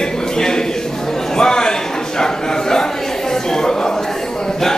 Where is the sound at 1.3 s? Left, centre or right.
Left.